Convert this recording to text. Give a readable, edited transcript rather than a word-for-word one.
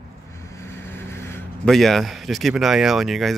But yeah, just keep an eye out on your guys'